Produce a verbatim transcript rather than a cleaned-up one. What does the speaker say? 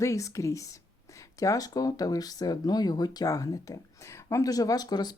І скрізь. Тяжко, та ви ж все одно його тягнете. Вам дуже важко.